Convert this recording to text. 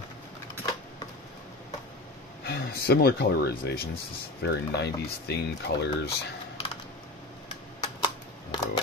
Similar colorizations, very 90s themed colors. Although